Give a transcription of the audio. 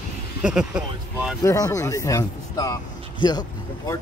Always fun. They're always fun. Has to stop. Yep.